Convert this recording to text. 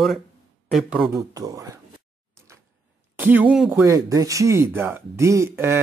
E produttore. Chiunque decida di